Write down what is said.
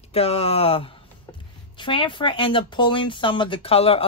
The transfer ended up pulling some of the color